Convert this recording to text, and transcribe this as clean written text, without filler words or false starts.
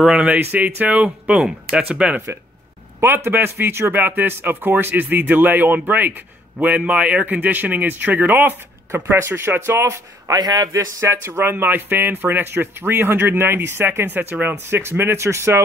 Running the AC too, boom, that's a benefit. But the best feature about this, of course, is the delay on break. When my air conditioning is triggered off, compressor shuts off, I have this set to run my fan for an extra 390 seconds. That's around 6 minutes or so.